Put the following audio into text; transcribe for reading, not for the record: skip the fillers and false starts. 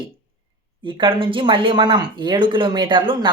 ఇక్కడ నుంచి మళ్ళీ మనం 7 కిలోమీటర్లు.